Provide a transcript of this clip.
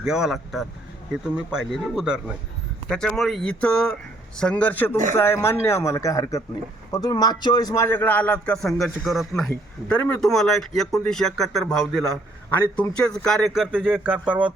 घ्यावा लागतात. हे तुम्ही पाहिलेले उदाहरण आहे. त्याच्यामुळे इथं संघर्ष तुमचा आहे, मान्य आहे आम्हाला, काय हरकत नाही. पण तुम्ही मागच्या वेळेस माझ्याकडे आलात का संघर्ष करत नाही, तरी मी तुम्हाला 2971 भाव दिला आणि तुमचेच कार्यकर्ते जे का परवा.